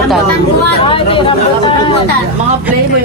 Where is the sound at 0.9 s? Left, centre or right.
Centre.